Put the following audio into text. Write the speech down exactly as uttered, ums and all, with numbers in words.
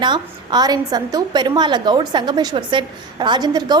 RN Santhu, Perumala Goud, Sangameshwar set, Rajender Goud.